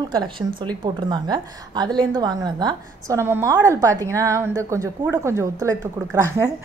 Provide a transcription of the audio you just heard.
Collection சொல்லி போட்டிருந்தாங்க, அதுலேருந்து வாங்கினது தான். ஸோ நம்ம மாடல் பார்த்தீங்கன்னா வந்து கொஞ்சம் கூட கொஞ்சம் ஒத்துழைப்பு கொடுக்குறாங்க.